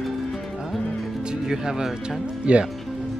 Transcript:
Ah, okay. Do you have a channel? Yeah.